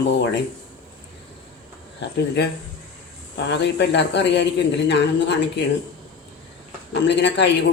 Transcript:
പോവുകയാണേ. അപ്പോൾ ഇതിന്റെ പാകം ഇപ്പം എല്ലാവർക്കും അറിയാമായിരിക്കുമെങ്കിലും ഞാനൊന്ന് കാണിക്കുകയാണ്. നമ്മളിങ്ങനെ കൈ.